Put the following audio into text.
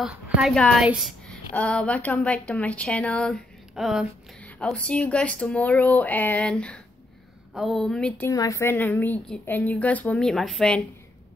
Hi guys, welcome back to my channel. I'll see you guys tomorrow, and I will meeting my friend, and you guys will meet my friend.